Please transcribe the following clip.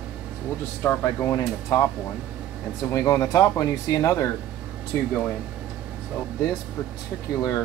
So we'll just start by going in the top one. And so when we go in the top one, you see another two go in. So this particular